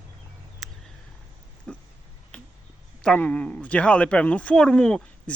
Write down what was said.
Там вдягали певну форму.